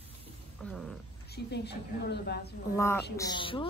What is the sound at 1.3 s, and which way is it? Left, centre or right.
A woman's voice, left.